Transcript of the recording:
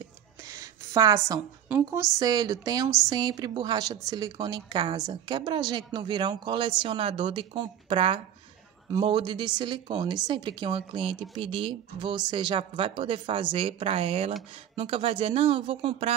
Façam um conselho, tenham sempre borracha de silicone em casa, que é pra gente não virar um colecionador de comprar molde de silicone. Sempre que uma cliente pedir, você já vai poder fazer para ela. Nunca vai dizer, não, eu vou comprar.